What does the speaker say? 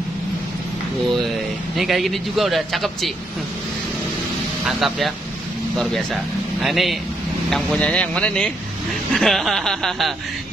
Woi, ini kayak gini juga udah cakep, Ci. Mantap ya, luar biasa. Nah, ini yang punyanya yang mana nih?